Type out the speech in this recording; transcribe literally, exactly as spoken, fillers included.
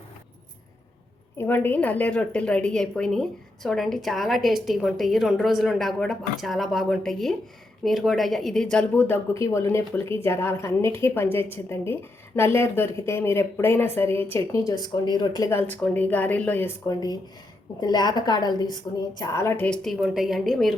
ఇవ్వండి, నల్లేరు రొట్టెలు రెడీ అయిపోయినాయి. చూడండి, చాలా టేస్టీగా ఉంటాయి. రెండు రోజులు ఉండా కూడా చాలా బాగుంటాయి. మీరు కూడా ఇది జలుబు, దగ్గుకి, ఒళ్ళు నొప్పులకి, జ్వరాలకి అన్నిటికీ పనిచేస్తుందండి. నల్లేరు దొరికితే మీరు ఎప్పుడైనా సరే చట్నీ చేసుకోండి, రొట్టెలు కాల్చుకోండి, గారెల్లో వేసుకోండి, లేత కాడలు తీసుకుని చాలా టేస్టీగా ఉంటాయి అండి. మీరు.